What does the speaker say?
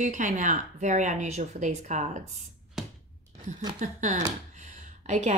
Two came out, very unusual for these cards. Okay.